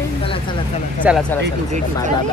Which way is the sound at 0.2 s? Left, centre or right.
Centre.